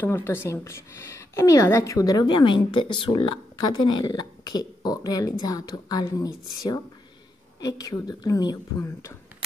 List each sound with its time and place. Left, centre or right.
0.0 s a woman's voice: centre